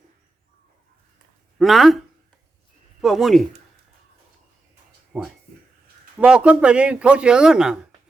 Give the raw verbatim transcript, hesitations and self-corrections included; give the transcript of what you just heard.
นะ พวกมูนี่ ห่วย บอกคนไปนี่เขาเสียเงินน่ะ